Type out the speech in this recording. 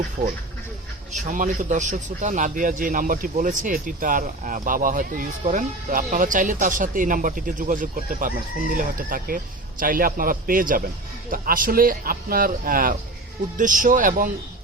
4। সম্মানিত দর্শক শ্রোতা, নাদিয়া যে নাম্বারটি বলেছে এটি তার বাবা হয়তো ইউজ করেন, তো আপনারা চাইলে তার সাথে এই নাম্বারটিতে যোগাযোগ করতে পারবেন। ফোন দিলে হয়তো তাকে চাইলে আপনারা পেয়ে যাবেন। তো আসলে আপনার উদ্দেশ্য এবং